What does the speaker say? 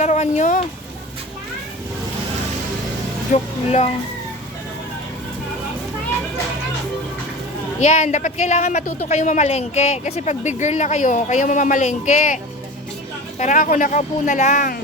Laruan nyo. Joke lang. Yan, dapat kailangan matuto kayo mamalengke. Kasi pag big girl na kayo, kayo mamamalengke. Para ako nakaupo na lang.